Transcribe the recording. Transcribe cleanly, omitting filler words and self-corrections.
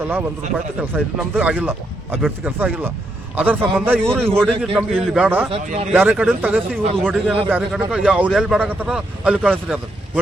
ಅಲ್ಲ, 1 ರೂಪಾಯಿ ಕೆಲಸ ಇಲ್ಲಿ ನಮ್ದು ಆಗಿಲ್ಲ, ಅಭಿವೃದ್ಧಿ ಕೆಲಸ ಆಗಿಲ್ಲ. ಅದರ ಸಂಬಂಧ ಇವರು ಈ ಹೋರ್ಡಿಂಗ್ ನಮ್ಗೆ ಇಲ್ಲಿ ಬೇಡ, ಬೇರೆ ಕಡೆ ತೆಗೆಸಿ. ಇವ್ರು ಹೋರ್ಡಿಂಗ್ ಎಲ್ಲ ಬೇರೆ ಕಡೆ, ಅವ್ರು ಎಲ್ಲಿ ಬೇಡಕತ್ತಾರ ಅಲ್ಲಿ ಕಳಿಸ್ರಿ ಅದು.